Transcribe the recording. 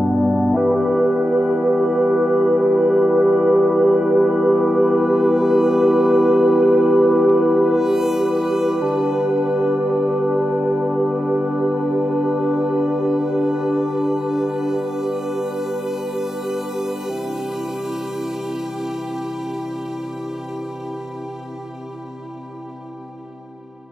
(no speech)